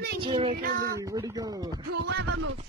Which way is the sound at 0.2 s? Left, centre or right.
Right.